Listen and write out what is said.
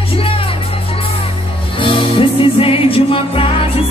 Precisei de uma frase.